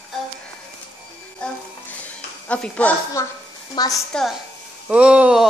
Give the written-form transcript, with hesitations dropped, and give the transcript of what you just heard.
Earth people. Earth Master. Oh.